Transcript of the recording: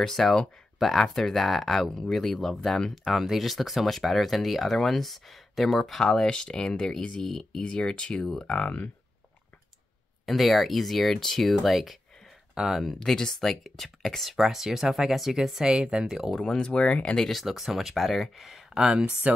Or so, but after that, I really love them. They just look so much better than the other ones. They're more polished and they're easier to, and they are easier to, like, they just like to express yourself, I guess you could say, than the old ones were, and they just look so much better. So